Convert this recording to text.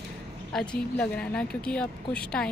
अजीब लग रहा है ना, क्योंकि अब कुछ टाइम।